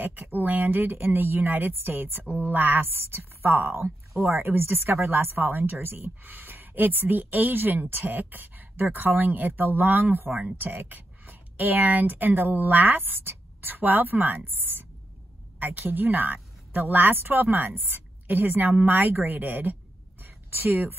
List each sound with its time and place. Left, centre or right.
0.0 s speech: right